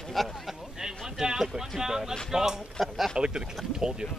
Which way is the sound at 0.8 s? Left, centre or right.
Centre.